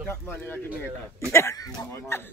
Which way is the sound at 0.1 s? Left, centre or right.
Left.